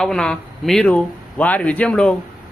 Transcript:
కావున మీరు వారి విజయంలో.